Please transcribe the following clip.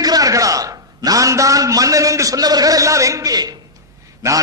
இருக்கிறார்களா? நான் தான் மன்னன் என்று சொன்னவர்கள் எல்லாம் எங்கே? நான்